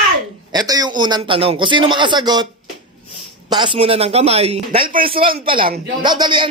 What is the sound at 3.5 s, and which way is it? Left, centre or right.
A man's voice, right.